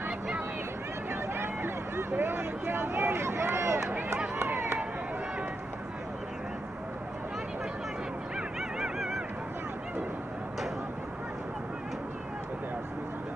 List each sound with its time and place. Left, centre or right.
1.3 s speech: right
4.4 s run: right
8.5 s dog: centre